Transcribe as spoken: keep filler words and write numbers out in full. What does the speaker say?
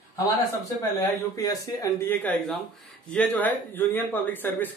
हमारा सबसे पहले है U P S C N D A का एग्जाम। ये जो है union public service.